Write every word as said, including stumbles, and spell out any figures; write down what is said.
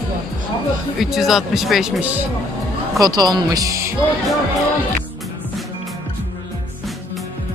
üç yüz altmış beşmiş. Kotonmuş.